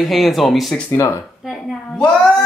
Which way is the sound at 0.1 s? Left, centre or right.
Centre.